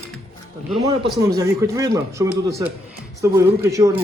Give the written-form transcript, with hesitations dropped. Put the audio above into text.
Так, нормально пацаном взяв, їх хоч видно, що ми тут оце з тобою руки чорні.